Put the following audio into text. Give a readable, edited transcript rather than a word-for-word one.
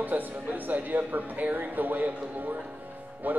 Testament, but this idea of preparing the way of the Lord. What